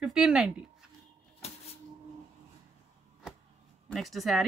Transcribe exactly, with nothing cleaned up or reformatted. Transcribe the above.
Fifteen ninety. Next sari.